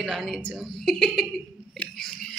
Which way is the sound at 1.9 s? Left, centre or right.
Centre.